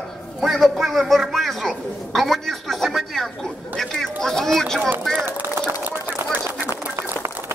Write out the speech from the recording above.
Ми набили мармизу комуністу Симоненку, який озвучував те, що хоче бачити Путін.